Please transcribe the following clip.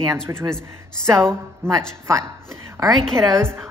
Dance, which was so much fun. All right, kiddos,